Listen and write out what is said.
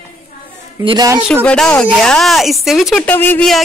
निरांशु बड़ा हो गया, इससे भी छोटा बेबी आ।